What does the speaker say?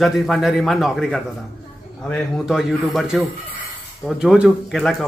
ગુજરાત રિફાઇનરીમાં નોકરી કરતા હતા. હવે હું તો યુટ્યુબર છું, તો જોઉં છું કેટલા.